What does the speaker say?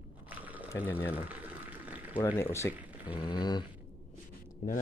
Ganyan yan, oh. Wala ni usik.